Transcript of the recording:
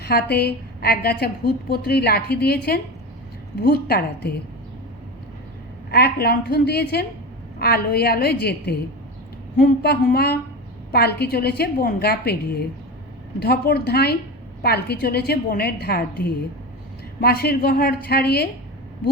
হাতে একগাছা ভূতপত্রী লাঠি দিয়েছেন ভূত তাড়াতে, এক লণ্ঠন দিয়েছেন আলোয় আলোয় যেতে। হুম্পা হুমা পালকি চলেছে বনগাঁ পেরিয়ে, ধপড় ধাঁই পালকি চলেছে বনের ধার দিয়ে। মাসির গহর ছাড়িয়ে।